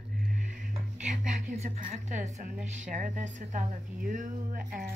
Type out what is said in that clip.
Get back into practice. I'm going to share this with all of you. And